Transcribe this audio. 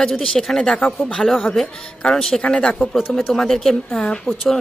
যদি সেখানে দেখাও খুব ভালো হবে, কারণ সেখানে দেখো প্রথমে তোমাদেরকে প্রচুর।